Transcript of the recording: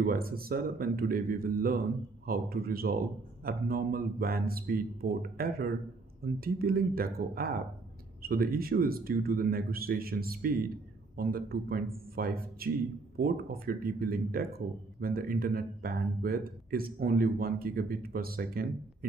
Devices setup, and today we will learn how to resolve abnormal WAN speed port error on TP-Link Deco app. So the issue is due to the negotiation speed on the 2.5G port of your TP-Link Deco when the internet bandwidth is only 1 gigabit per second.